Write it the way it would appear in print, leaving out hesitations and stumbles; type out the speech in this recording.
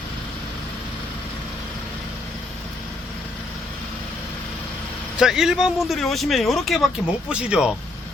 자, 일반 분들이 오시면 이렇게 밖에 못 보시죠.